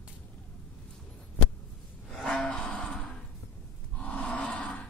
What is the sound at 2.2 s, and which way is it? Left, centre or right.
Gasp, centre.